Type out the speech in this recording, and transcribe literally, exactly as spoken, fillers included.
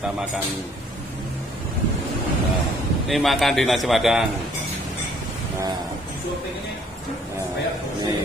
Kita makan. Nah, ini makan di nasi Padang. Nah, nah ini.